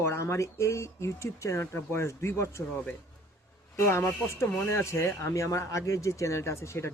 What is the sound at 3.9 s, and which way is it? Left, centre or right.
Speech, left.